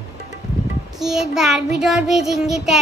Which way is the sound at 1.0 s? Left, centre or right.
Centre.